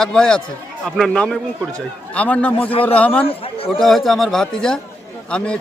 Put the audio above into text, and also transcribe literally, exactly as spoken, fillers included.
এক ভাই আছে। আপনার নাম এবং পরিচয়? আমার নাম মুজিবুর রহমান, ওটা হচ্ছে আমার ভাতিজা। আমি।